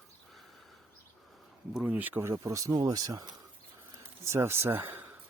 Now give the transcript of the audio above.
Брунючка вже проснулася. Це все.